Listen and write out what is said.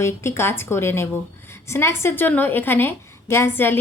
একটি কাজ করে নেব। স্ন্যাক্সের জন্য এখানে গ্যাস জ্বালিয়ে।